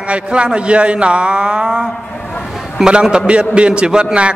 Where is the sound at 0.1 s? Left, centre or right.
Right.